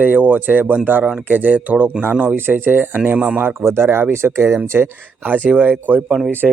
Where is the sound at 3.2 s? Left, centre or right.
Right.